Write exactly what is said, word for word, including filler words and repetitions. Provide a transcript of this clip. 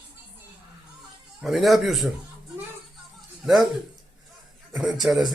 Mami, ne yapıyorsun? Ne? Ne yap? Çaresi.